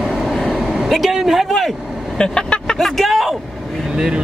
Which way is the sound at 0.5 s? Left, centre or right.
Centre.